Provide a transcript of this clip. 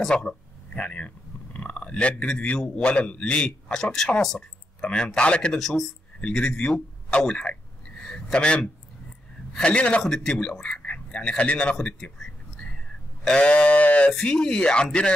ظاهره، يعني لا ال grid view ولا ليه؟ عشان مفيش عناصر. تمام، تعالى كده نشوف ال grid view أول حاجة. تمام، خلينا ناخد ال table أول حاجة، يعني خلينا ناخد ال table. في عندنا.